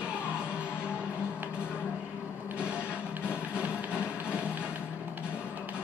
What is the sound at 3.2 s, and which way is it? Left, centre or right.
Music, right.